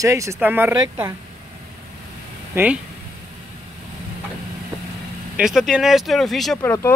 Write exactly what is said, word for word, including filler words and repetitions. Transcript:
Está más recta. ¿Sí? Esta tiene este orificio, pero todo.